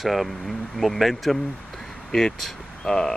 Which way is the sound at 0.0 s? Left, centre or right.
Centre.